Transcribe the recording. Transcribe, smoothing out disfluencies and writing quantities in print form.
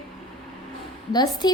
10થી